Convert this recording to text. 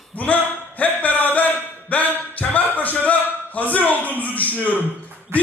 Buna hep beraber ben Kemalpaşa'da hazır olduğumuzu düşünüyorum.